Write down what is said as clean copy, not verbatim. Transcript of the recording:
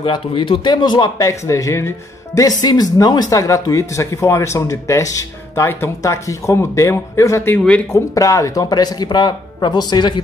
Gratuito. Temos o Apex Legends. The Sims não está gratuito, isso aqui foi uma versão de teste, tá? Então tá aqui como demo, eu já tenho ele comprado, então aparece aqui pra vocês aqui.